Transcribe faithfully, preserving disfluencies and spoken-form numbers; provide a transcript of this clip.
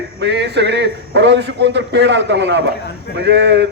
म्हणजे सगळी परवा दिवशी कोणतर पेड आलता म्हणा आबा, म्हणजे.